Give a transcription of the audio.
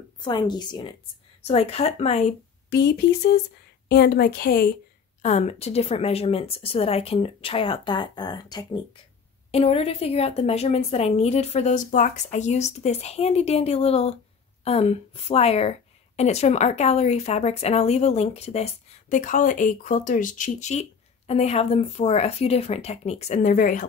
Flying Geese units. So I cut my B pieces and my K to different measurements so that I can try out that technique. In order to figure out the measurements that I needed for those blocks, I used this handy dandy little flyer, and it's from Art Gallery Fabrics, and I'll leave a link to this. They call it a quilter's cheat sheet, and they have them for a few different techniques, and they're very helpful.